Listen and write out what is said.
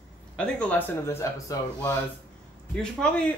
I think the lesson of this episode was you should probably